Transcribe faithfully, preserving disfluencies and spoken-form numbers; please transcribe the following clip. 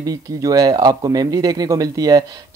B की जो है आपको मेमोरी देखने को मिलती है।